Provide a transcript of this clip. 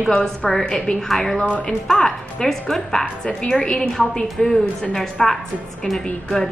Goes for it being high or low in fat. There's good fats. If you're eating healthy foods and there's fats, it's gonna be good.